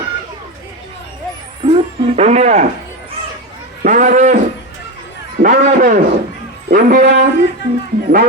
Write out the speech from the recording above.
India, Bangladesh, Bangladesh, India.